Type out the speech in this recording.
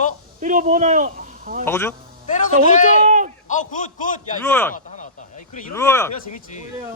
때려보나요? 박우준? 때려도 자, 오른쪽. 아, good, good. 야, 이거 류호연. 하나 왔다, 하나 왔다. 야, 그래, 이런 류호연. 게 돼야 재밌지.